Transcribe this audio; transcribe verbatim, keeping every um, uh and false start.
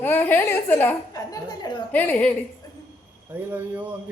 ಹಾ, ಹೇಳಿ ಒಂದ್ಸಲ, ಹೇಳಿ ಹೇಳಿ. I love you.